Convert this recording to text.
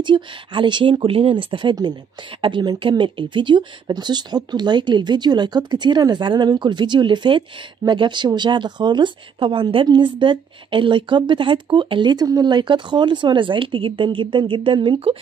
علشان كلنا نستفاد منها. قبل ما نكمل الفيديو ما تنسوش تحطوا like للفيديو، لايكات كتيرة. أنا زعلانة منكم الفيديو اللي فات ما جابش مشاهده خالص، طبعا ده بنسبة اللايكات بتاعتكم قليتوا من اللايكات خالص، وأنا زعلت جدا جدا جدا منكم.